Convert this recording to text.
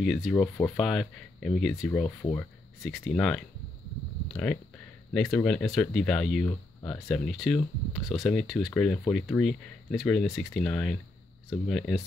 We get 0, 4, 5, and we get 0, 4, 69. All right. Next, we're going to insert the value 72. So 72 is greater than 43, and it's greater than 69. So we're going to